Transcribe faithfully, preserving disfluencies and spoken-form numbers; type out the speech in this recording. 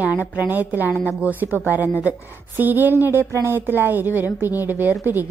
പ്രണയത്തിലാണെന്ന gossip പരന്നത്. സീരിയലിനിടെ പ്രണയത്തിലായ ഇരുവരും പിന്നീട് വേർപിരിയുകയും.